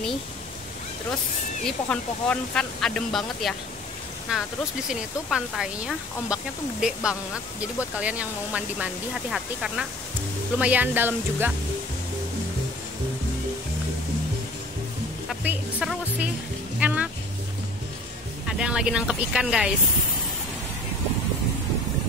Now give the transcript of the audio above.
Nih, terus ini pohon-pohon kan adem banget ya. Nah, terus di sini tuh pantainya ombaknya tuh gede banget. Jadi buat kalian yang mau mandi-mandi hati-hati karena lumayan dalam juga. Tapi seru sih, enak. Ada yang lagi nangkep ikan, guys.